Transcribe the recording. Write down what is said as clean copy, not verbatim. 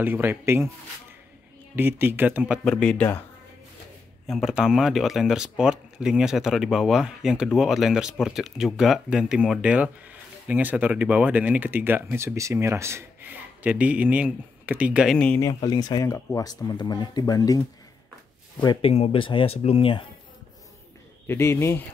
Wrapping di tiga tempat berbeda. Yang pertama di Outlander Sport, linknya saya taruh di bawah. Yang kedua Outlander Sport juga ganti model, linknya saya taruh di bawah. Dan ini ketiga Mitsubishi Mirage. Jadi ini yang ketiga ini yang paling saya nggak puas teman-teman ya, dibanding wrapping mobil saya sebelumnya. Jadi ini